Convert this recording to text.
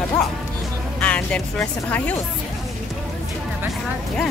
My bra. And then fluorescent high heels. Yeah.